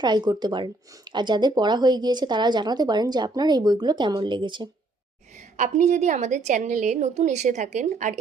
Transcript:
Try করতে পারেন। আর যাদের পড়া হয়ে গিয়েছে তারা জানাতে পারেন যে আপনার এই বইগুলো কেমন লেগেছে। আপনি যদি আমাদের চ্যানেলে নতুন এসে থাকেন আর